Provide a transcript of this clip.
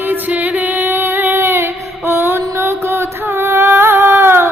ছেড়ে অন্য কোথাও।